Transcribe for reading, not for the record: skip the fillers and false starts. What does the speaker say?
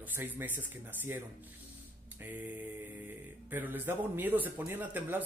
Los 6 meses que nacieron. Pero les daba un miedo, se ponían a temblar.